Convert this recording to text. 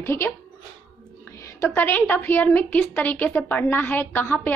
ठीक है। तो करेंट अफेयर में किस तरीके से पढ़ना है, कहाँ पे।